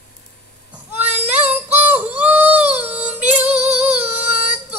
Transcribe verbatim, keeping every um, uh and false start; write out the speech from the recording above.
خلقه من.